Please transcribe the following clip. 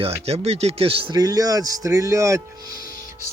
Аби тільки стрілять, стрілять.